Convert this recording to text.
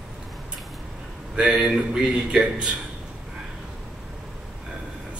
Then we get